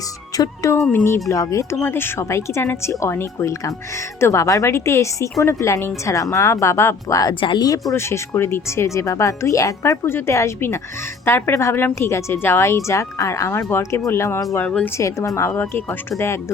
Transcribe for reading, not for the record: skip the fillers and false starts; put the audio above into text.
ছোট্ট মিনি ব্লগে তোমাদের সবাইকে জানাচ্ছি অনেক welcome. তো বাবার বাড়িতে এসছি কোনো প্ল্যানিং ছাড়া। মা বাবা জ্বালিয়ে পুরো শেষ করে দিচ্ছে যে বাবা তুই একবার পুজোতে আসবি না। তারপরে ভাবলাম ঠিক আছে যাওয়াই যাক। আর আমার বরকে বললাম, আমার বর বলছে তোমার মা বাবাকে কষ্ট দেয় একদম।